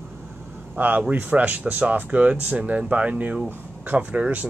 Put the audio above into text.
Refresh the soft goods and then buy new comforters.